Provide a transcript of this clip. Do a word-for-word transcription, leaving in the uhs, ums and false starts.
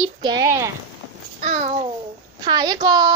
嘅。哦。下一個。